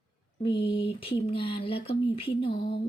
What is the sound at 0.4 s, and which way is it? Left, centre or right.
Speech, centre.